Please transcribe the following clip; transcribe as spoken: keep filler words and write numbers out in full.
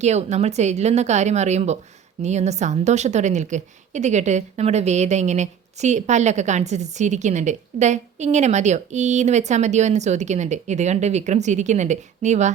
നമ്മൾ ചെല്ലുന്ന കാര്യം അറിയുമ്പോൾ. നീ ഒന്ന് സന്തോഷത്തോടെ നിൽക്ക്. ഇത് കേട്ട് നമ്മുടെ വേദ ഇങ്ങനെ ചി പല്ലൊക്കെ കാണിച്ചിട്ട് ചിരിക്കുന്നുണ്ട്. ഇതേ ഇങ്ങനെ മതിയോ, ഈന്ന് വെച്ചാൽ മതിയോ എന്ന് ചോദിക്കുന്നുണ്ട്. ഇത് കണ്ട് വിക്രം ചിരിക്കുന്നുണ്ട്. നീ വാ.